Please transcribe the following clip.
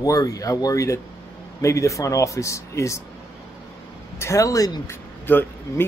Worry that maybe the front office is telling the